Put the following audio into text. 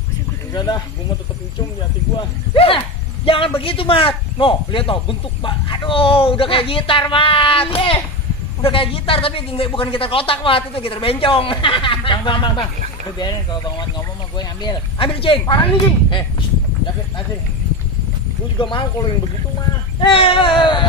Enggak dah, gua mau tetep encum di hati gua. Jangan begitu, Mat. No, lihat no, bentuk, Pak. Aduh, udah kayak gitar, Mat. Udah kayak gitar tapi bukan gitar kotak, Mat. Itu gitar bencong. Bang. Gue biarin kalau Bang Mat ngomong mah gue ngambil. Ambil, Cing. Parah nih, Cing. David, nanti. Gua juga mau kalau yang begitu mah.